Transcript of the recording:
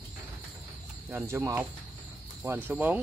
Hình số 1, hình số 4.